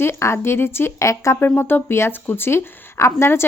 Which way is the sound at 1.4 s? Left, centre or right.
Left.